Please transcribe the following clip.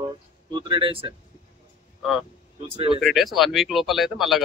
2-3 days. 2-3 days, 1 week లోపల అయితే మళ్ళీ.